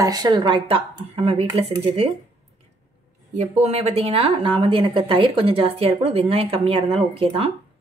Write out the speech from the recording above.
Special raita நம்ம வீட்டில் செஞ்சது. எப்போவுமே பார்த்தீங்கன்னா நான் வந்து எனக்கு தயிர் கொஞ்சம் ஜாஸ்தியாக இருக்கணும், வெங்காயம் கம்மியாக இருந்தாலும் ஓகே தான்.